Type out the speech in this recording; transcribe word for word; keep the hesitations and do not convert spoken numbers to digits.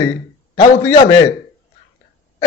ဒါကိုသိရမယ်။